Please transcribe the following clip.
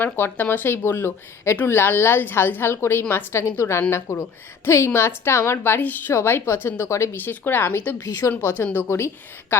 আমার কর্তামশাই বলল একটু লাল লাল ঝাল ঝাল করে এই মাছটা কিন্তু রান্না করো। তো এই মাছটা আমার বাড়ির সবাই পছন্দ করে, বিশেষ করে আমি তো ভীষণ পছন্দ করি।